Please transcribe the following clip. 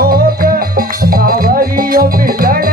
सांवरियो मिलन।